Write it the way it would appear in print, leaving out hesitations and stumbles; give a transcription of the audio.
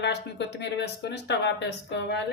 Last కొత్తిమీర వేసుకొని stove ఆపేసుకోవాలి.